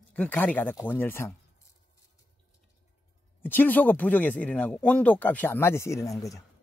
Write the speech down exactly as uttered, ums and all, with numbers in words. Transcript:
그 가리가 다 고온열상. 질소가 부족해서 일어나고 온도 값이 안 맞아서 일어난 거죠.